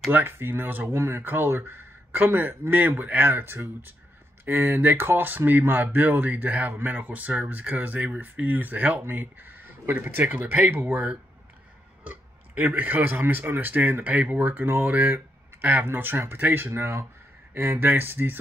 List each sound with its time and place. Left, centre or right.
0.1 s speech: right
12.0 s speech: right